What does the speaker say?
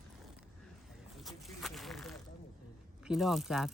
พี่น้องจ๋า